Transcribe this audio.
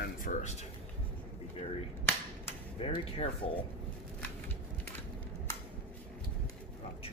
End first. Be very, very careful. Not too